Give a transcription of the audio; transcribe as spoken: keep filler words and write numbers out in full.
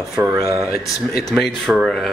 For uh, it's it's made for. Uh,